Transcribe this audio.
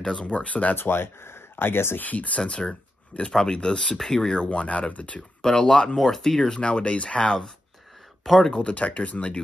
Doesn't work. So that's why I guess a heat sensor is probably the superior one out of the two. But a lot more theaters nowadays have particle detectors than they do.